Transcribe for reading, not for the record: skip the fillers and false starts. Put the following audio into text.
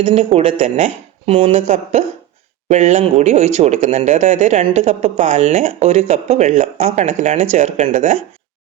ഇതിന്റെ കൂടെ തന്നെ 3 കപ്പ് വെള്ളം കൂടി ഒഴിച്ചു കൊടുക്കുന്നുണ്ട്. അതായത് 2 കപ്പ് പാലിന് 1 കപ്പ് വെള്ളം, ആ കണക്കിലാണ് ചേർക്കേണ്ടത്.